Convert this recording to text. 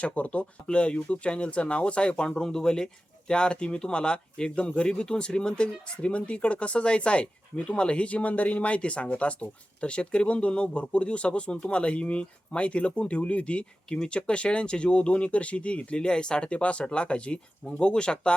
करतो. आपलं यूट्यूब चॅनलचं नावच आहे पांडुरंग दुबाले. त्या अर्थी मी तुम्हाला एकदम गरिबीतून श्रीमंतीकडे कसं जायचं आहे, मी तुम्हाला हीच इमानदारीने माहिती सांगत असतो. तर शेतकरी बंधूंनो, भरपूर दिवसापासून तुम्हाला ही मी माहिती लपून ठेवली होती की मी चक्क शेळ्यांचे जीव 2 एकर शेती घेतलेली आहे 60 ते 65 लाखाची. मग बघू शकता.